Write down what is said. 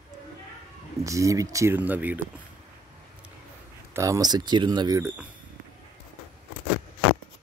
ജീവിച്ചിരുന്ന വീട്, താമസിച്ചിരുന്ന വീട്.